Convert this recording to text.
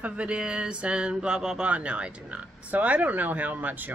Of it is and blah, blah, blah. No, I do not. So I don't know how much